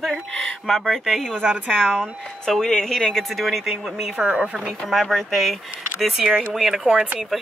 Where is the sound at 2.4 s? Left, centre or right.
Centre.